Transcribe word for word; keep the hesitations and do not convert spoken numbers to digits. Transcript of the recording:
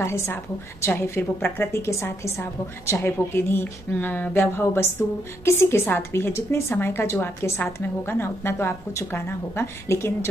हिसाब हो, चाहे फिर वो प्रकृति के साथ हिसाब हो, चाहे वो किन्हीं वैभव वस्तु किसी के साथ भी है, जितने समय का जो आपके साथ में होगा ना उतना तो आपको चुकाना होगा। लेकिन।